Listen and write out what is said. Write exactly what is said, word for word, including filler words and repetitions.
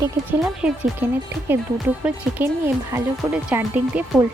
রেখেছিলাম সেই চিকেনের থেকে দু টুকরো চিকেন নিয়ে ভালো করে চারদিক দিয়ে ফোল্ড।